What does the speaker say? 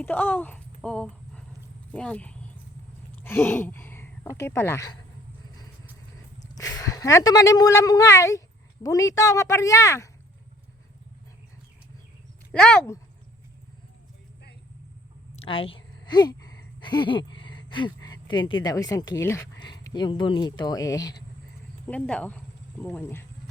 Ito oh. Oh. Yan. Okay pala. Ano manimula mo nga eh? Bonito nga parya. Long. Ay. 20 daw isang kilo. Yung bonito eh. Ganda oh. Bunga niya.